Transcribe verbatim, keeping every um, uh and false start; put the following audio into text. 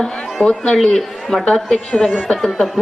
ಹೋತ್ನಳ್ಳಿ ಮಠಾಧ್ಯಕ್ಷರಾಗಿರ್ತಕ್ಕಂಥ.